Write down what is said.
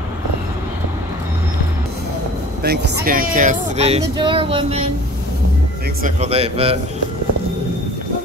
Thank you, Scan Cassidy. I'm the door woman. Thanks, Uncle David.